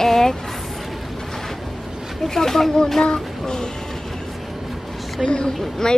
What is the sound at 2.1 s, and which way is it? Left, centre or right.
A child's voice, centre.